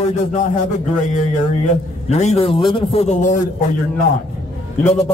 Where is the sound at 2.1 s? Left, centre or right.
Left.